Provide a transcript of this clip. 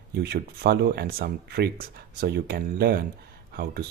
you should follow and some tricks so you can learn how to